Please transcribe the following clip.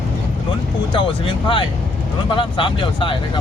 ถนนปูเจ้าสมิงไพ่ถนนพระราม3เลี้ยวซ้ายนะครับ